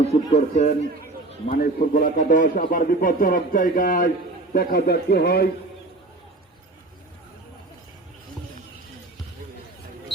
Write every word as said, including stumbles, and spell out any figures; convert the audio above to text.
করছেন মানিক ফুটবল একাদশ, আবার বিপজ্জনক জায়গায়, দেখা যাক কি হয়।